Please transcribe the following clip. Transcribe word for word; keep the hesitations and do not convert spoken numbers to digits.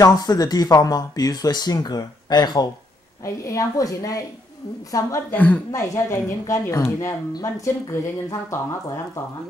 相似的地方吗？比如说性格、爱好。哎，杨过去呢，什么人那一下在人干有钱呢，มัน性格在人上当啊，过上当啊。